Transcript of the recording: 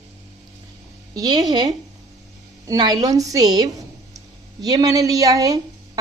ये है nylon save, ये मैंने लिया है।